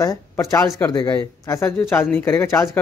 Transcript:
है, पर चार्ज कर देगा ये, ऐसा जो चार्ज नहीं करेगा, चार्ज कर।